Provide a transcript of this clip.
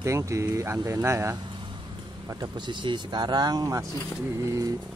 Di antena ya. Pada posisi sekarang masih di